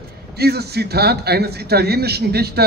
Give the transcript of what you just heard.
Dieses Zitat eines italienischen Dichters.